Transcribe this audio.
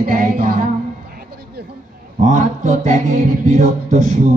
দেয় দান। আত্মত্যাগের বীরত্ব সুর।